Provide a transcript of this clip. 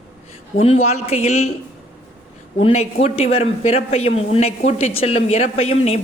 உன் வாழ்க்கையில் உன்னை கூட்டி வரும் பிறப்பையும் உன்னை கூட்டிச் செல்லும் இறப்பையும் நீ